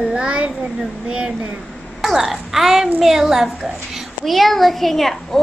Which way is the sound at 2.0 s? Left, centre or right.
Centre.